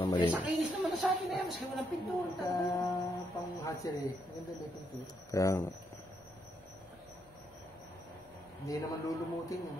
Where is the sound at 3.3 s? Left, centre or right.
Centre.